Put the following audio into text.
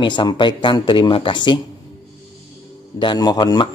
Kami sampaikan terima kasih dan mohon maaf.